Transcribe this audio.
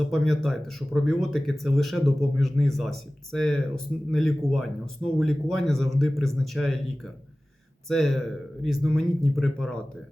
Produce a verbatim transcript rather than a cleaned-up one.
Запам'ятайте, що пробіотики – це лише допоміжний засіб, це не лікування. Основу лікування завжди призначає лікар. Це різноманітні препарати.